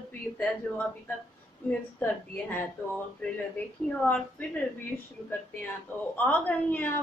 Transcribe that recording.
Piece है जो अभी तक मिस कर दिए हैं। तो ट्रेलर देखिए और फिर रिव्यू शुरू करते हैं। तो आ गई हैं।